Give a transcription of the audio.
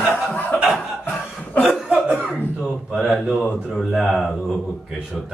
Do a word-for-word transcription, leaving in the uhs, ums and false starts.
Juntos para el otro lado, que yo.